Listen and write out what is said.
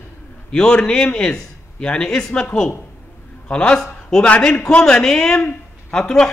Your name is يعني اسمك هو، خلاص. وبعدين comma name هتروح.